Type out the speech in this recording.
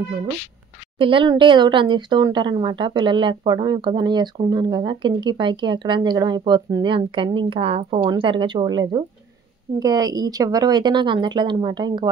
పిల్లలు ఉంటే ఏదో ఒకటి అందిస్తూ ఉంటారనమాట. పిల్లలు లేకపోవడం ఒక్కదాన్నే చేసుకుంటున్నాను కదా, కిందికి పైకి ఎక్కడైనా దిగడం అయిపోతుంది. అందుకని ఇంకా ఫోన్ సరిగా చూడలేదు. ఇంకా ఈ చివరి అయితే నాకు అందట్లేదు అనమాట. ఇంకా.